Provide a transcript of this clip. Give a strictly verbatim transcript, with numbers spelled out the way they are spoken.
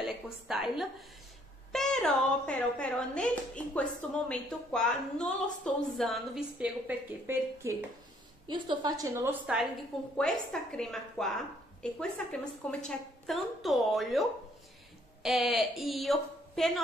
Eco Style. Però, però, però, nel, in questo momento qua non lo sto usando, vi spiego perché. Perché io sto facendo lo styling con questa crema qua e questa crema, siccome c'è tanto olio, eh, io per non